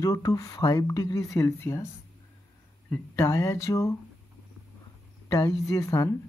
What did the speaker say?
0 to 5 degree Celsius diazotization.